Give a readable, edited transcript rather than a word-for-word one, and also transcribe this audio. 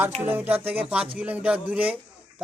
4 kilometre থেকে 5 kilometre দূরে।